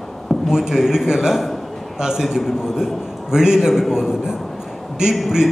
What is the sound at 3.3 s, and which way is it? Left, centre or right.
A man's voice, centre.